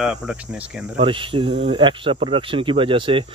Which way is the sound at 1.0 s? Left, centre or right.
Centre.